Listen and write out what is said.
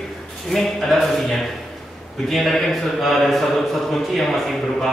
Ini ada kuncinya. Kuncinya tadi kan dari suatu kunci yang masih berupa.